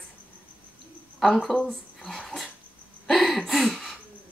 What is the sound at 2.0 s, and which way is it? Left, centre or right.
Dog, centre.